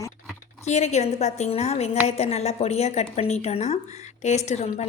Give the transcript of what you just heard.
கீரைக்கு வந்து பார்த்திங்கன்னா வெங்காயத்தை நல்லா பொடியாக கட் பண்ணிட்டோன்னா டேஸ்ட்டு ரொம்ப.